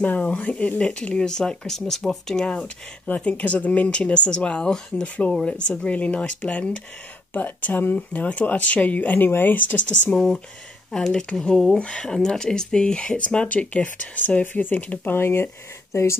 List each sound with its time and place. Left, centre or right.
0.0 s speech: left; by 2.4 s centre
2.4 s speech: left
5.0 s speech: left
7.3 s speech: left
10.1 s speech: centre; by 15.1 s left
15.1 s speech: left